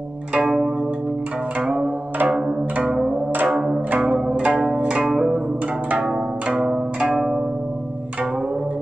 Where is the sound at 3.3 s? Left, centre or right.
Right.